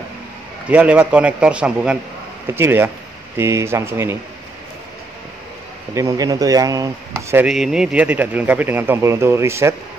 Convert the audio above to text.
Dia lewat konektor sambungan kecil ya di Samsung ini. Jadi mungkin untuk yang seri ini dia tidak dilengkapi dengan tombol untuk reset.